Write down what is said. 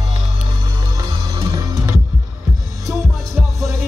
Too much love for the